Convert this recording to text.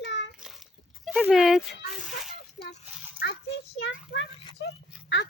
Evet. Arkadaşlar, ateş yakmak için.